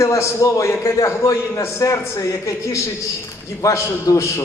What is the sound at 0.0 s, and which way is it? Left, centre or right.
A man's voice, left.